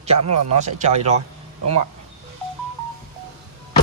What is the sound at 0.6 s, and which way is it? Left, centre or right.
Speech, centre.